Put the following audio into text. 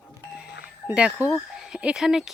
দেখো এখানে।